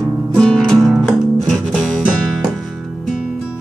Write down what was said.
(no speech)